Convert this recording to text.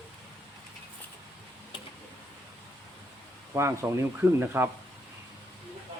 กว้าง2 นิ้วครึ่งนะครับ